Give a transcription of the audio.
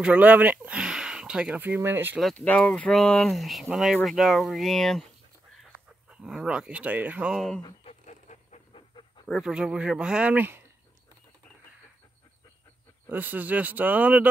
Are loving it. Taking a few minutes to let the dogs run. It's my neighbor's dog again. Rocky stayed at home. Ripper's over here behind me. This is just an